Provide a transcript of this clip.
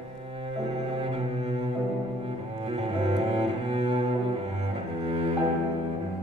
(no speech)